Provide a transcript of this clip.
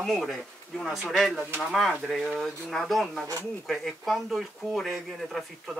Amore di una sorella, di una madre, di una donna comunque, e quando il cuore viene trafitto.